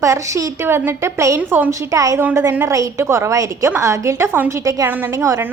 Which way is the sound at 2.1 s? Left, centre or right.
Right.